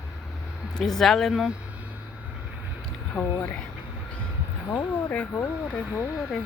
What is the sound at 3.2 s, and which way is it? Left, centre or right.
Speech, left.